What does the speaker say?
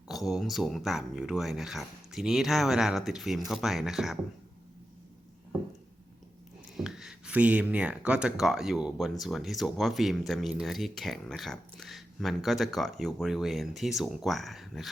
โค้งสูงต่ำอยู่ด้วยนะครับ ทีนี้ถ้าเวลาเราติดฟิล์มเข้าไปนะครับ ฟิล์มเนี่ยก็จะเกาะอยู่บนส่วนที่สูงเพราะฟิล์มจะมีเนื้อที่แข็งนะครับ มันก็จะเกาะอยู่บริเวณที่สูงกว่านะ